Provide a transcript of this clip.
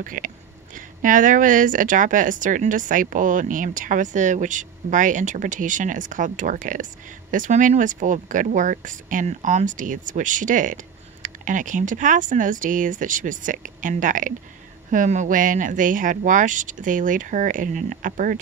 Okay. Now there was at Joppa a certain disciple named Tabitha, which by interpretation is called Dorcas. This woman was full of good works and almsdeeds, which she did. And it came to pass in those days that she was sick and died, whom when they had washed, they laid her in an upper